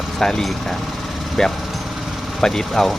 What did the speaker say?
สาลี่ก็แบบประดิษฐ์เอา